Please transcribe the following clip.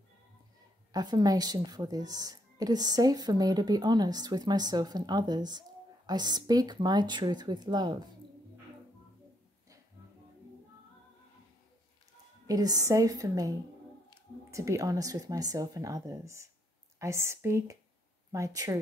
Affirmation for this. It is safe for me to be honest with myself and others. I speak my truth with love. It is safe for me to be honest with myself and others. I speak my truth.